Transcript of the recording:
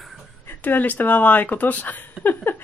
Työllistävä vaikutus.